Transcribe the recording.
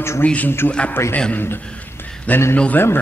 Reason to apprehend. Then in November.